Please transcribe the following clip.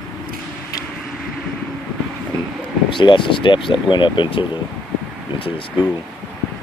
And see, that's the steps that went up into the school.